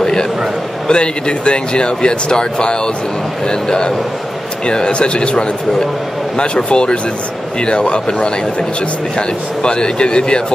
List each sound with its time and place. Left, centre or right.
0.0 s a sound: left
0.8 s a man's voice: left
9.6 s speech: left